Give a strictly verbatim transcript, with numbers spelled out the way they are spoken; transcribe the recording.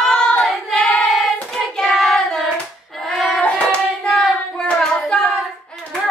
All in this together. We're all stars. We're